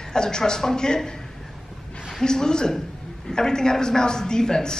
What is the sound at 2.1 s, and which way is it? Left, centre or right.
A man's voice, centre.